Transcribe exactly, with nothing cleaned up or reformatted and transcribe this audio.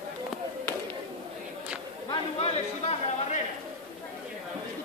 Manu, Alex, Iván, a la barrera.